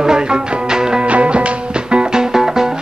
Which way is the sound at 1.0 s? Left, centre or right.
Right.